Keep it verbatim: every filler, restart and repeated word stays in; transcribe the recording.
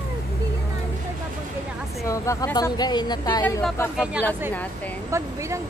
Hindi yan, hindi tayo babangga niya kasi. So, baka Nasa- banggain na tayo, Hindi kami babangga niya kaka-vlog kasi natin. Pag bilang.